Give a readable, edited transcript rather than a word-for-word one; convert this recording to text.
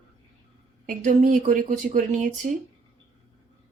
একদম মিহি করে কুচি করে নিয়েছি।